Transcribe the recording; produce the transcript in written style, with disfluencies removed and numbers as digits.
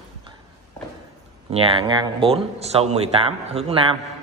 Nhà ngang 4, sâu 18, hướng Nam.